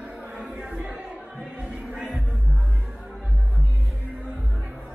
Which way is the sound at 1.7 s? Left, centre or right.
Centre.